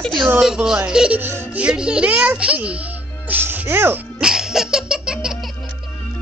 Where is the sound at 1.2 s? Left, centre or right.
Right.